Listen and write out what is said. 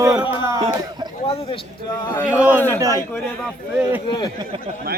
জীবন এটাই। করে যাচ্ছে।